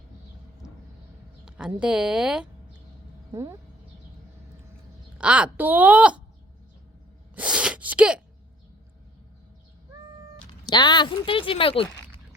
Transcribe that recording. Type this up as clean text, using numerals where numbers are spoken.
안 돼. 응? 아, 또! 쉽게! 야, 흔들지 말고.